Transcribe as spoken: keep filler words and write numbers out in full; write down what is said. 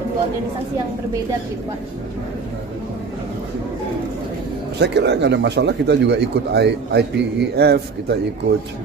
Dua organisasi yang berbeda gitu, Pak. Saya kira nggak ada masalah, kita juga ikut I P E F, kita ikut.